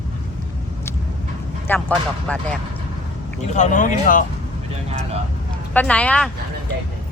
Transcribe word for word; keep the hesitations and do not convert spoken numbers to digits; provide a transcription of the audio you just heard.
จำก่อนดอกบาทแรก กินข้าวน้องกินข้าว ไปเดินงานเหรอ ไปไหนอ่ะ น้ำลำไย